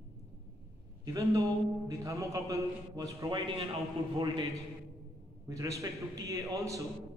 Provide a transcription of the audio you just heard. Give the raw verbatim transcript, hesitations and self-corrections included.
Even though the thermocouple was providing an output voltage with respect to T A also,